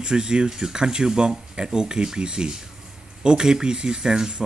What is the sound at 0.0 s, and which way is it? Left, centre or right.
Speech, right.